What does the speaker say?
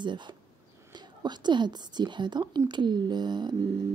بزاف. وحتى هاد ال style هذا يمكن.